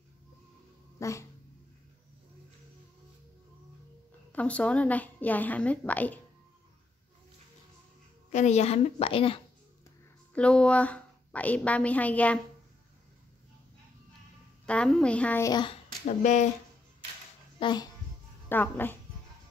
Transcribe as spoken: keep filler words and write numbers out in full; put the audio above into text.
Đây. Thông số nó đây, dài hai mét bảy. Cái này dài hai mét bảy nè. Lua bảy ba mươi hai gam. tám mươi hai là B. Đây, đọt đây.